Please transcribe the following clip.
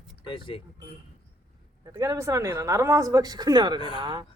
Taste చేయి. ఎట్ట కనిపిస్తున్నాను నేను? నరమాంస భక్షకున్నారు నేనా?